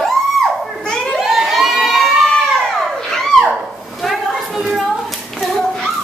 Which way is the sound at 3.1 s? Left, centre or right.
Centre.